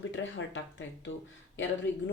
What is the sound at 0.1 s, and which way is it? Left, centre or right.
Speech, left.